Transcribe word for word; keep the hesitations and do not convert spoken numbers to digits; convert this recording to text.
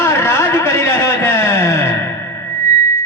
રાજ કરી રહ્યો છે.